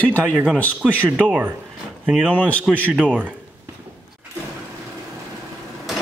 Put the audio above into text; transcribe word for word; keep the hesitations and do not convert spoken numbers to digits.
Too tight, you're gonna squish your door, and you don't wanna squish your door.